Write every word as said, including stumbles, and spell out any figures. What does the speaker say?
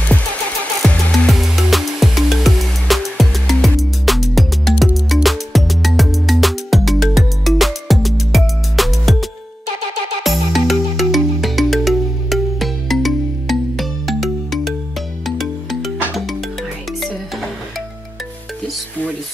All right, so this board is